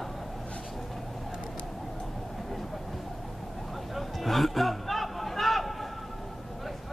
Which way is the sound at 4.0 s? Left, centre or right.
Centre.